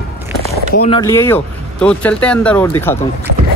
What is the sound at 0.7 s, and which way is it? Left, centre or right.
Speech, centre.